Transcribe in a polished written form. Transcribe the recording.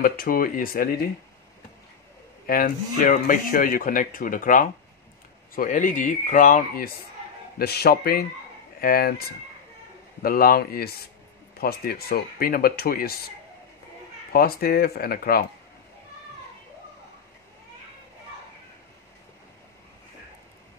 Number 2 is LED, and here make sure you connect to the ground. So LED ground is the shopping and the line is positive. So pin number 2 is positive and the ground.